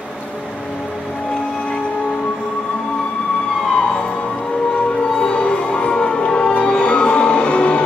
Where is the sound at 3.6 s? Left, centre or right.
Left.